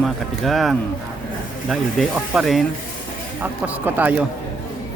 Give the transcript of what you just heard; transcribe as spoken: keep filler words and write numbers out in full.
Mga katigang, dahil day off pa rin, Costco tayo.